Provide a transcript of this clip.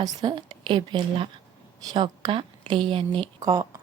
စ ဧပြီလ ယောက 4 ရက်နေ့ ကော။